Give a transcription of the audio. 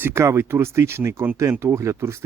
Цікавий туристичний контент, огляд туристичних.